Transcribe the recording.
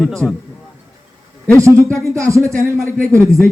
দিচ্ছেন। এই সুযোগটা কিন্তু আসলে চ্যানেল মালিকরাই করে দিচ্ছে।